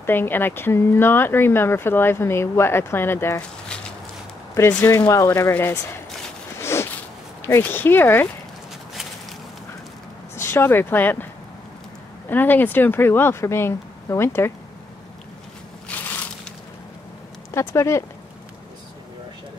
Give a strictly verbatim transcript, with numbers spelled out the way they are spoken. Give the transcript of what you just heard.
Thing, and I cannot remember for the life of me what I planted there. But it's doing well, whatever it is. Right here is a strawberry plant, and I think it's doing pretty well for being the winter. That's about it.